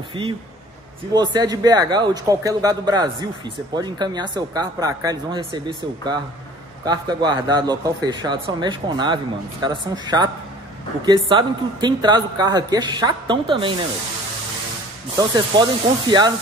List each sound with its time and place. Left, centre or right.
0.2 s speech: centre
15.1 s speech: centre